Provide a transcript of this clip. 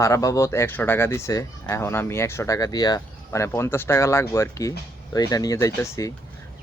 ভাড়া বাবদ 100 টাকা দিছে। এখন আমি 100 টাকা দিয়া, মানে 50 টাকা লাগবো আর কি, তো এটা নিয়ে যাইতেছি।